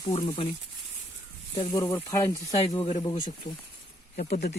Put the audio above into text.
पूर्णपणे. त्याचबरोबर फळांची साईज वगैरे बघू शकतो या पद्धती.